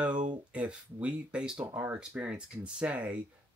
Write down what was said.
If we, based on our experience, can say